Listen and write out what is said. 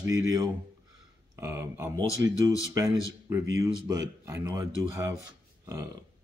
Video. I mostly do Spanish reviews, but I know I do have